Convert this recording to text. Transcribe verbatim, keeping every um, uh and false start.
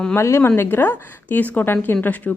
మళ్ళీ మన దగ్గర తీసుకోవడానికి ఇంట్రెస్ట్.